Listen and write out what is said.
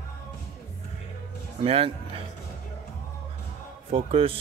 Amen. Focus.